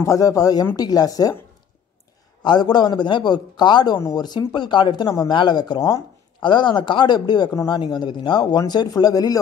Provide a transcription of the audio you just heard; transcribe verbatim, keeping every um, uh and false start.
Empty class அது கூட வந்து பார்த்திங்கன்னா இப்போ கார்டு ஒன்று, ஒரு சிம்பிள் கார்டு எடுத்து நம்ம மேலே வைக்கிறோம். அதாவது அந்த கார்டு எப்படி வைக்கணும்னா நீங்கள் வந்து பார்த்திங்கன்னா ஒன் சைடு ஃபுல்லாக வெளியில்.